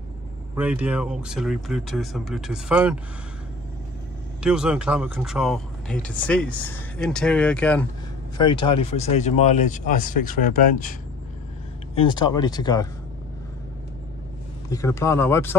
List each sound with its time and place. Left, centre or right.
0.6 s speech: centre
4.4 s speech: centre
14.7 s speech: centre